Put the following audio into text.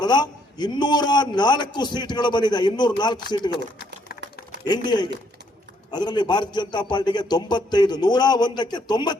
204 ಸೀಟ್ಗಳು ಬಂದಿದೆ. 204 ಸೀಟ್ಗಳು ಎನ್ಡಿಎಗೆ. ಅದರಲ್ಲಿ ಭಾರತೀಯ ಜನತಾ ಪಾರ್ಟಿಗೆ 95, 101ಕ್ಕೆ 95.